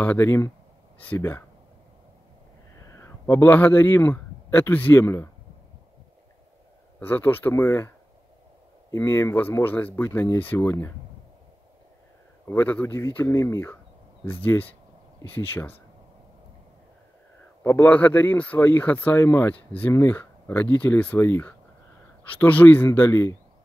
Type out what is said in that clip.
Поблагодарим себя. Поблагодарим эту землю за то, что мы имеем возможность быть на ней сегодня. В этот удивительный миг, здесь и сейчас. Поблагодарим своих отца и мать, земных родителей своих, что жизнь дали.